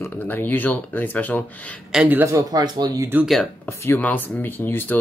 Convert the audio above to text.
Nothing usual, nothing special. And the leftover parts, well, you do get a few amounts. Maybe you can use those.